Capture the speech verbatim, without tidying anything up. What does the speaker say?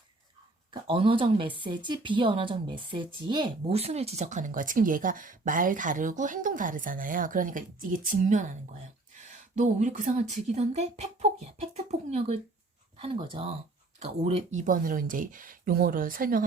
그러니까 언어적 메시지, 비언어적 메시지의 모순을 지적하는 거야. 지금 얘가 말 다르고 행동 다르잖아요. 그러니까 이게 직면하는 거예요. 너 오히려 그 상황을 즐기던데 팩폭이야. 팩트 폭력을 하는 거죠. 그러니까 올해 이 번으로 이제 용어로 설명.